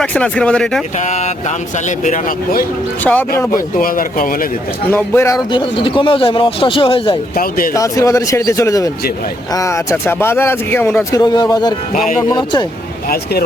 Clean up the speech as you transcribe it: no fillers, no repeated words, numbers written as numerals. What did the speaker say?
রাখছেন আজকের বাজারে এটা? এটা দাম চালে 92। 92.5। 2000 কম হলে দিতে হবে। 90-এর আরো 2000 যদি কমেও যায়, মানে 88 হয়ে যায়, তা তাও দিয়ে দিতে আজকের বাজারে ছেড়ে দিয়ে চলে যাবেন? জি ভাই। আচ্ছা আচ্ছা, বাজার আজকে কেমন? আজকে রবিবার বাজার ভাই, মনে হচ্ছে? আজকে।